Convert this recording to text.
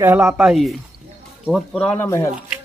कहलाता है ये, बहुत पुराना महल।